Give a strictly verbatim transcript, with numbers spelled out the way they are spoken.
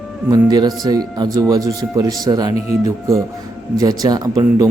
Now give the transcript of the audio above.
मंदिराचे आजूबाजूचे परिसर आणि ही धुकं ज्याच्या आपण डोंगर.